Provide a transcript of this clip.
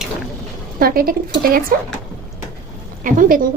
তরকারিটা কিন্তু ফুটে গেছে। এখন বেগুনগুলো।